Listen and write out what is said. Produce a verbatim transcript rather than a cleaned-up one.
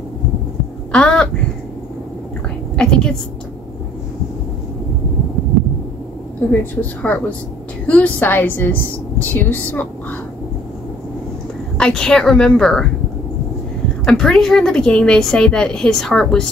Um, okay, I think it's The Grinch whose heart was two sizes too small. I can't remember. I'm pretty sure in the beginning they say that his heart was